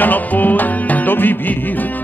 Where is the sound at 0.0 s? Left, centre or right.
Left.